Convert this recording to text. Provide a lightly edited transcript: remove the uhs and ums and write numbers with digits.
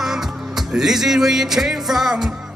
Lizzie, where you came from.